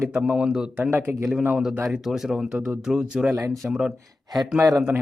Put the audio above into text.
ತಮ್ಮ ಒಂದು ತಂಡಕ್ಕೆ ಗೆಲುವಿನ ಒಂದು ದಾರಿ ತೋರಿಸಿರುವಂಥದ್ದು ಧ್ರುವ್ ಜುರೆಲ್ ಆ್ಯಂಡ್ ಶಿಮ್ರಾನ್ ಹೆಟ್ಮೈರ್ ಅಂತಲೇ.